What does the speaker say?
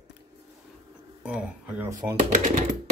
Oh, I got a phone call.